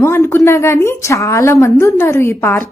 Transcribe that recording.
అనుకున్నా గానీ చాలా మంది ఉన్నారు ఈ పార్క్.